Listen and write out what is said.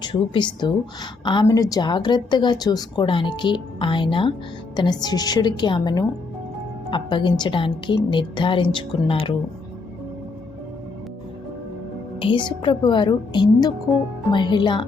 చూపిస్తూ ఆమెను జాగ్రత్తగా చూసుకోవడానికి ఆయన తన శిష్యుడికి ఆమెను అప్పగించడానికి నిర్ధారించుకున్నారు. యేసుప్రభు వారు ఎందుకు మహిళ